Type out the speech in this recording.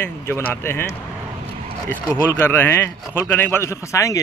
जो बनाते हैं इसको होल कर रहे हैं। होल करने के बाद उसे फंसाएंगे।